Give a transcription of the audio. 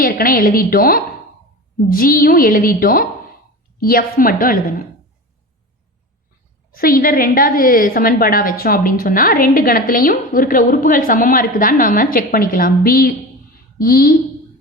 ஏற்கனவே எழுதிட்டோம், ஜியும் எழுதிட்டோம், எஃப் மட்டும் எழுதணும். ஸோ இதை ரெண்டாவது சமன்பாடாக வச்சோம் அப்படின்னு சொன்னால் ரெண்டு கணத்துலையும் இருக்கிற உறுப்புகள் சமமாக இருக்குதான்னு நாம செக் பண்ணிக்கலாம். B E.